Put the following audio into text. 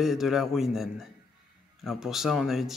de la Ruinen. Alors pour ça, on a